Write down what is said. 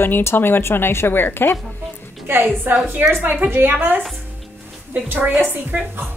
And you tell me which one I should wear, okay? Okay, so here's my pajamas. Victoria's Secret.